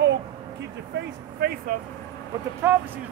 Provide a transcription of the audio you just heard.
Keep your faith up, but the prophecies.